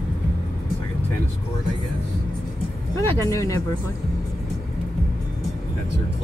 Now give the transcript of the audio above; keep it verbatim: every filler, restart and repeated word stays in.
It's like a tennis court, I guess. Look at the new neighborhood. That's her.